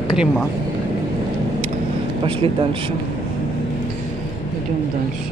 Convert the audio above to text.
Крема. Пошли дальше. Идем дальше.